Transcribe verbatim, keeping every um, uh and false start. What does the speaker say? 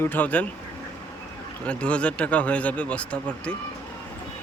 Two thousand, মানে দু হাজার টাকা হয়ে যাবে বস্তা প্রতি।